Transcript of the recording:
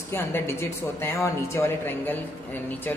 के अंदर डिजिट्स होते हैं और नीचे वाले